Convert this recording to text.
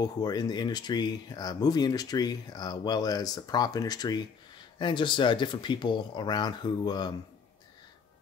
Who are in the industry, movie industry, well as the prop industry, and just different people around who